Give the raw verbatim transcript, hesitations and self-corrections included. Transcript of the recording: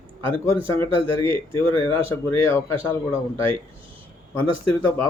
అనుకోని సంఘటనలు జరిగి తీవ్ర నిరాశకు గురయ్యే అవకాశాలు కూడా ఉంటాయి. మనస్థిమితం.